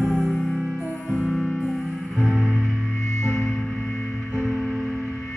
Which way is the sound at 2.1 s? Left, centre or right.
Centre.